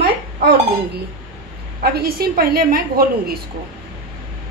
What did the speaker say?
मैं और लूँगी। अब इसी में पहले मैं घोलूँगी इसको।